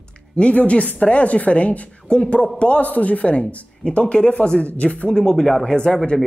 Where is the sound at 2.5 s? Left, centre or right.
Left.